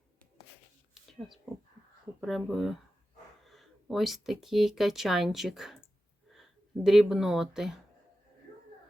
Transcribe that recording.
Зараз попробую. Ось такий качанчик дрібноти.